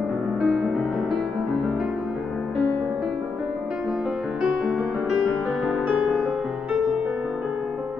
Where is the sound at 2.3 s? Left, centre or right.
Centre.